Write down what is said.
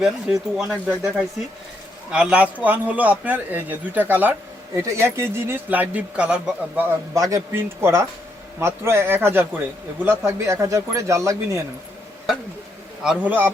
যেহেতু অনেক ব্যাগ দেখাইছি। আর লাস্ট ওয়ান হলো আপনার এই যে দুইটা কালার, এটা একই জিনিস, light deep colour, বাগে প্রিন্ট করা, মাত্র 1000 করে। এগুলা থাকবে 1000 করে, যার লাগবে নিয়ে নেন। আর হলো।